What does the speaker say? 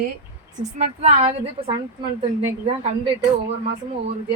6 month தான் ஆகுது. இப்போ 7th month இன்னைக்கு தான் கம்ப்ளீட்டு. ஒவ்வொரு மாதமும் ஒவ்வொரு.